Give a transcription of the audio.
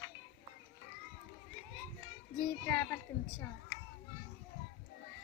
जी प्राथमिक शाळा.